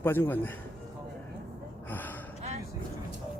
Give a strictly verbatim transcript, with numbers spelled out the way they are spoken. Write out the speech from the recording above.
빠진 것 같네. 아.